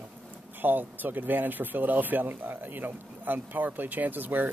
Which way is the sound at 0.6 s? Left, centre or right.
Right.